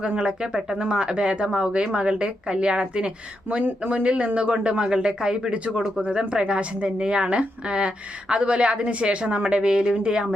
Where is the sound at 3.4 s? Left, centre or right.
Right.